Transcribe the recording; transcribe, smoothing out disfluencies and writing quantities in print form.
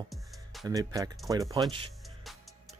and they pack quite a punch.